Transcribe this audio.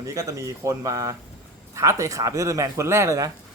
วันนี้ก็จะมีคนมา ท้าเตะขาปีเตอร์แมนคนแรกเลยนะ